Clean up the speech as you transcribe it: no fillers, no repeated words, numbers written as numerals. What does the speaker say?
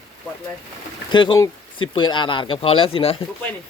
กดเลย เธอคงสิเปิดอาดาดกับเขาแล้วสินะ ลุกไปนี่